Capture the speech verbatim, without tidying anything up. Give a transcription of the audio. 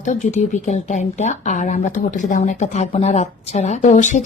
যদিও বিকেল টাইমটা, আর আমরা তো হোটেলে তেমন একটা থাকবো না রাত ছাড়া, তো সে।